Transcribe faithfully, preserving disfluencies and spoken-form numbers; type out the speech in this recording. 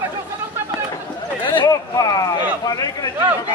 Opa! Eu falei que ele tinha.